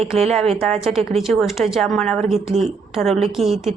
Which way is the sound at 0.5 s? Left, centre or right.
Centre.